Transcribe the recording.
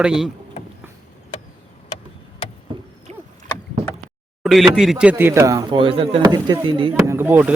തുടങ്ങി. ഒടുവിൽ തിരിച്ചെത്തിയിട്ടാ, പോയ സ്ഥലത്ത് തന്നെ തിരിച്ചെത്തിയിട്ട് ഞങ്ങൾക്ക് ബോട്ട്.